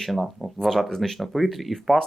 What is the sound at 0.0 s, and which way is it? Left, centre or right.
Speech, centre.